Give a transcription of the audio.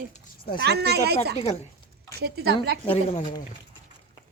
शेतीचा प्रॅक्टिकल. शेतीचा प्रॅक्टिकल. माझ्याकडे.